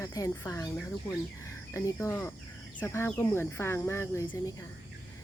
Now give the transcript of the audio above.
แทนฟางนะคะทุกคน อันนี้ก็สภาพก็เหมือนฟางมากเลยใช่ไหมคะ